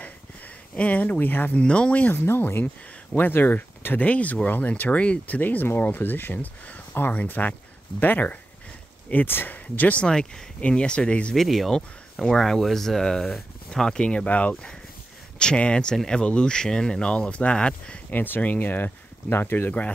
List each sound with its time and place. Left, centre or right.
0.7 s speech: left
1.6 s speech: centre
2.1 s speech: left
10.0 s speech: centre
11.3 s speech: centre
18.1 s speech: left